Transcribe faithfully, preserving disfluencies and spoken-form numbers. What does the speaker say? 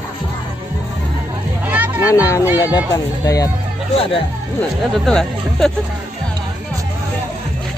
Mana anu nggak datang Dayat? Itu ada. Mana? Ada tuh lah.